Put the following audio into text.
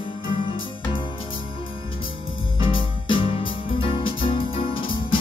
(no speech)